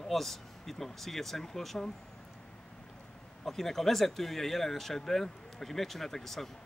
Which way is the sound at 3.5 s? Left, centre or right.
Centre.